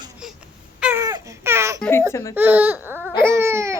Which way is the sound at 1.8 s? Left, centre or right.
Centre.